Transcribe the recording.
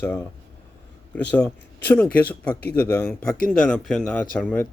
그래서 추는 계속 바뀌거든. 바뀐다는 표현, 아, 잘못했다.